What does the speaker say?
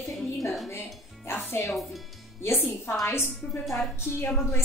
Felina, né? É a FeLV. E assim, falar isso pro proprietário que é uma doença.